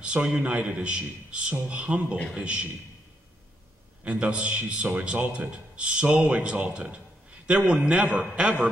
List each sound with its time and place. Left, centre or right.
0.0 s a man's voice: centre
4.0 s a man's voice: centre